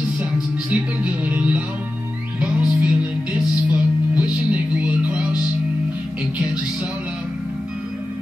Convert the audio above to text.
Socks, sleeping good and long. Bones feeling this as fuck. Wish a nigga would cross and catch a solo.